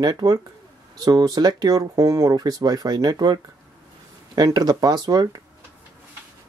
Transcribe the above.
Network. So select your home or office Wi-Fi network, enter the password.